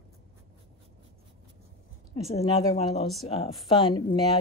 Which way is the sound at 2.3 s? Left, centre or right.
Centre.